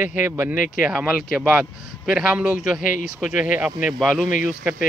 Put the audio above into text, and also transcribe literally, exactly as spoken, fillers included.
हैं। बनने के अमल के बाद फिर हम लोग जो है इसको जो है अपने बालों में यूज़ करते।